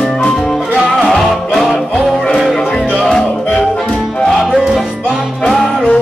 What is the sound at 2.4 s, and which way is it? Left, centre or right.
Music, centre.